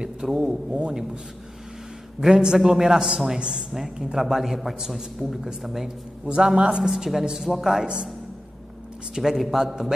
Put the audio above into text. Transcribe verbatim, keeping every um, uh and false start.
Metrô, ônibus, grandes aglomerações, né? Quem trabalha em repartições públicas também. Usar máscara se estiver nesses locais, se estiver gripado também.